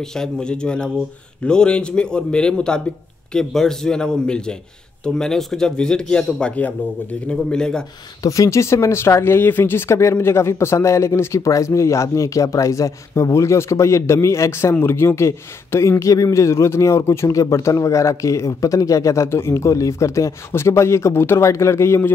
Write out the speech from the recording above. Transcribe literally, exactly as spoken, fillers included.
शायद मुझे जो है ना वो लो रेंज में और मेरे मुताबिक के बर्ड्स जो है ना वो मिल जाएँ। तो मैंने उसको जब विज़िट किया तो बाकी आप लोगों को देखने को मिलेगा। तो फिंचिस से मैंने स्टार्ट लिया। ये फिंचिस का पेयर मुझे काफ़ी पसंद आया, लेकिन इसकी प्राइस मुझे याद नहीं है क्या प्राइस है, मैं भूल गया। उसके बाद ये डमी एग्स हैं मुर्गियों के, तो इनकी अभी मुझे ज़रूरत नहीं है। और कुछ उनके बर्तन वगैरह के पता नहीं क्या क्या था, तो इनको लीव करते हैं। उसके बाद ये कबूतर वाइट कलर के, ये मुझे।